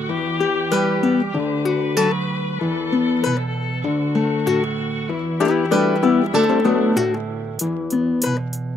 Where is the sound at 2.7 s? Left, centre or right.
Right.